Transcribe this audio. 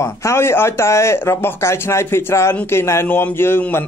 ហើយឲ្យតែរបស់កែច្នៃភាគច្រើនគេណែនាំយើងមិន